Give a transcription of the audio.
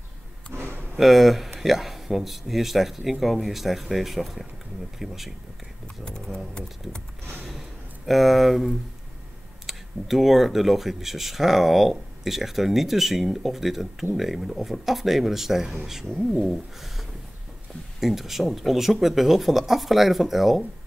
Ja, want hier stijgt het inkomen, hier stijgt de levensverwachting. Ja, dat kunnen we prima zien. Oké, dat is allemaal wel wat te doen. Door de logaritmische schaal is echter niet te zien of dit een toenemende of een afnemende stijging is. Oeh, interessant. Onderzoek met behulp van de afgeleide van L.